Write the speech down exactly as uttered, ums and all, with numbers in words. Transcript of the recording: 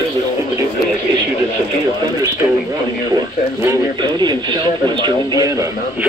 Service Paducah has issued a severe thunderstorm warning for Warwick County in southwestern Indiana.